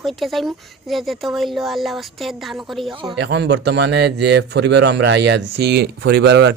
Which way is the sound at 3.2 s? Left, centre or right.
Right.